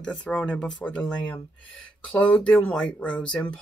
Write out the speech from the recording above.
The throne and before the Lamb, clothed in white robes and